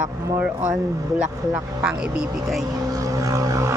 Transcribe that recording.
More on bulaklak pang ibibigay.